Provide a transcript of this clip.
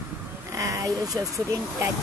You shouldn't touch.